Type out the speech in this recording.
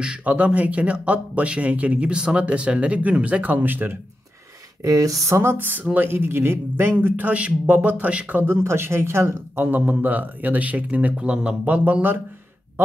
Adam heykeli, at başı heykeli gibi sanat eserleri günümüze kalmıştır. Sanatla ilgili Bengütaş, Babataş, Kadıntaş heykel anlamında ya da şeklinde kullanılan balballar.